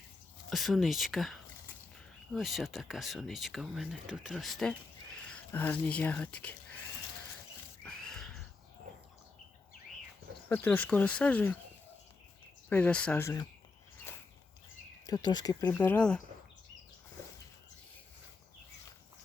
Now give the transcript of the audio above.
Суничка. Ось така суничка у мене тут росте. Гарні ягодки. Потрошку розсаджую, пересаджую. Тут трошки прибирала.